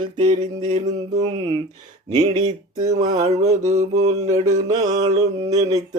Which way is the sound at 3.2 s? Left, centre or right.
Right.